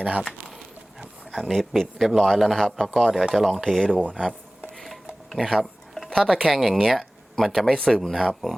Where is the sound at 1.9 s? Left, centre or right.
Centre.